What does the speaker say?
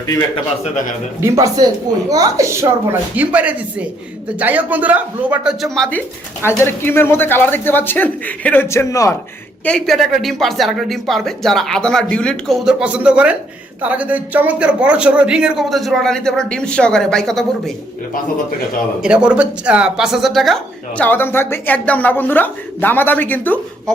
ডিম একটা পারছে, দেখা যায়। ডিম পারছে কই? ও সর্বনাশ, ডিম বাইরে দিচ্ছে। তো যাই হোক বন্ধুরা, ব্লোবারটা হচ্ছে মাদি, আর যারা ক্রিমের মধ্যে কালার দেখতে পাচ্ছেন এটা হচ্ছে নর। এই পেটে একটা ডিম পারছে, আর একটা ডিম পারবে। যারা আদানা ডিউলিট কবুতর পছন্দ করেন তারা কিন্তু এই চমৎকার বড় সড়ো রিংয়ের কবুতর জোড়াটা নিতে পারেন ডিম সহকারে। ভাই কত পড়বে? এটা 5000 টাকা চাওয়া দাম। এটা পড়বে 5000 টাকা চাওয়া দাম থাকবে, একদম না বন্ধুরা, দামাদামি কিন্তু।